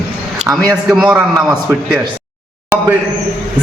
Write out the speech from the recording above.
আমি আজকে মরার নামাজ পড়তে আসছি।